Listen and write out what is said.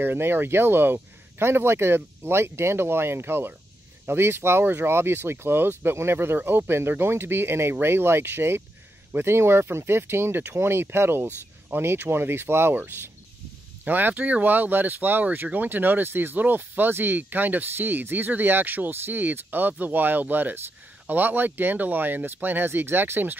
And they are yellow, kind of like a light dandelion color. Now these flowers are obviously closed, but whenever they're open, they're going to be in a ray-like shape with anywhere from 15 to 20 petals on each one of these flowers. Now after your wild lettuce flowers, you're going to notice these little fuzzy kind of seeds. These are the actual seeds of the wild lettuce. A lot like dandelion, this plant has the exact same